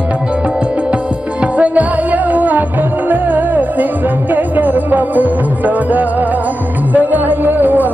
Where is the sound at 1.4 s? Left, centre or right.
Right.